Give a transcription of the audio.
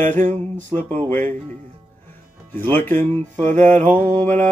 Let him slip away. He's looking for that home, and